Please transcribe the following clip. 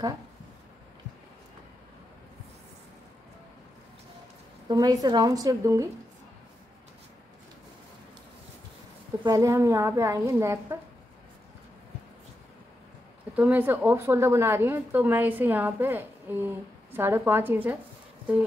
तो मैं इसे राउंड शेप दूंगी। तो पहले हम यहाँ पे आएंगे नेक पर। तो मैं इसे ऑफ शोल्डर बना रही हूँ, तो मैं इसे यहाँ पे 5.5 इंच है, तो।